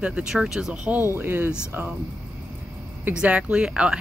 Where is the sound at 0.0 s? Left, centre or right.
Centre.